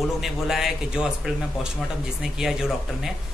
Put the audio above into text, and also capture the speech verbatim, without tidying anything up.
वो लोग ने बोला है कि जो हॉस्पिटल में पोस्टमार्टम जिसने किया है, जो डॉक्टर ने।